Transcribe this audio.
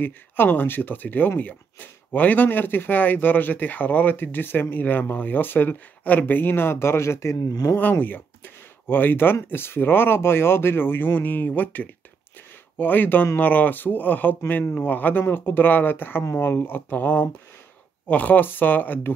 الأنشطة اليومية، وأيضا ارتفاع درجة حرارة الجسم إلى ما يصل 40 درجة مئوية، وأيضا اصفرار بياض العيون والجلد، وأيضا نرى سوء هضم وعدم القدرة على تحمل الطعام وخاصة الدهون.